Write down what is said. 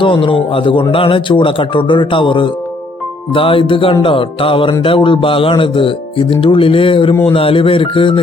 തോന്നുന്നു. അതുകൊണ്ടാണ് ചൂളക്കട്ടോണ്ട് ഒരു ടവറ്. ഇത് കണ്ടോ, ടവറിന്റെ ഉൾഭാഗമാണിത്. ഇതിന്റെ ഉള്ളില് ഒരു 3-4 പേർക്ക്.